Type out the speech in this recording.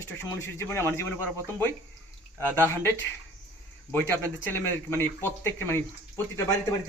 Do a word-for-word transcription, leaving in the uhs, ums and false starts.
মানুষের জীবনে, আমার জীবনে পড়া প্রথম বই the hundred. বইটা আপনাদের ছেলে মেয়েদের মানে প্রত্যেকটা মানে প্রতিটা বাড়িতে বাড়িতে।